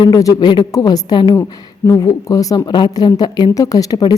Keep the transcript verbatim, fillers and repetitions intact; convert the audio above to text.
రోజు వేడుకకు వస్తాను. నువ్వు కోసం రాత్రంతా ఎంతో కష్టపడి.